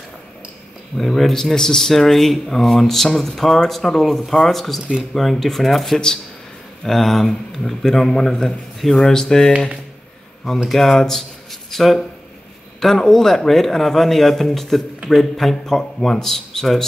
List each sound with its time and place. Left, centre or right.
0.9 s speech: centre
10.7 s speech: centre